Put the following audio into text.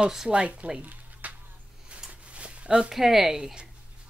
Most likely. Okay.